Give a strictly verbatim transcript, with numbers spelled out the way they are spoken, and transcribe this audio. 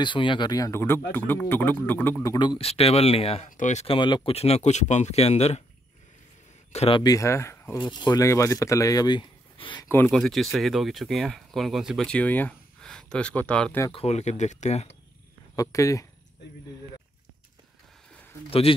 सुइयाँ कर रही हैं डुक डुक डुक डुक डुक डुक डुक डुक डुक डुक, स्टेबल नहीं है। तो इसका मतलब कुछ ना कुछ पंप के अंदर खराबी है और खोलने के बाद ही पता लगेगा अभी कौन कौन सी चीज़ शहीद हो चुकी हैं, कौन कौन सी बची हुई हैं। तो इसको उतारते हैं, खोल के देखते हैं। ओके जी। तो जी।